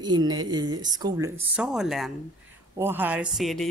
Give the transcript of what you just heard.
Inne i skolsalen. Och här ser det